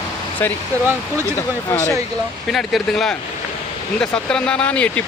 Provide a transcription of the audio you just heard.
சரி. சரி வாங்க, குளிச்சுட்டு கொஞ்சம் ஃப்ரெஷ் ஆகிக்கலாம். பின்னாடி தெரியுதுங்களா? இந்த சத்திரம் தானான்னு எட்டி.